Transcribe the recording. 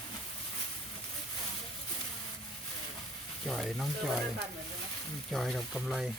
จอยน้องจอย จอยกับกำไร